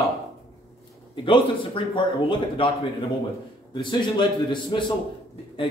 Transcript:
It goes to the Supreme Court, and we'll look at the document in a moment. The decision led to the dismissal.